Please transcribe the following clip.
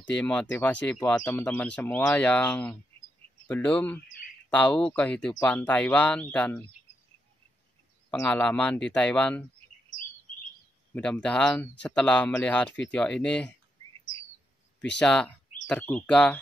Jadi motivasi buat teman-teman semua yang belum tahu kehidupan Taiwan dan pengalaman di Taiwan. Mudah-mudahan setelah melihat video ini bisa tergugah.